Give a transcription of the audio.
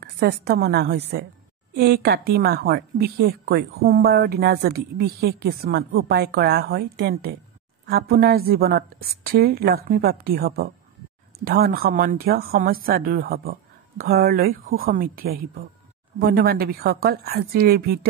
শ্ৰেষ্ঠ মনা হৈছে। এই কাতি মাহৰ বিশেষকৈ সোমবাৰৰ দিনা যদি বিশেষ কিছুমান উপায় কৰা হয়, তেন্তে আপোনাৰ জীৱনত স্থিৰ লক্ষ্মী প্ৰাপ্তি হ'ব, ধন সম্বন্ধীয় সমস্যা দূৰ হ'ব, ঘৰলৈ সুখ সমৃদ্ধি আহিব। বন্ধু বান্ধৱীসকল, আজিৰ এই ভিডিঅ'।